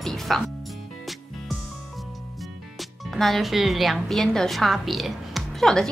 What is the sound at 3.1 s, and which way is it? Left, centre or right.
A woman's voice, centre.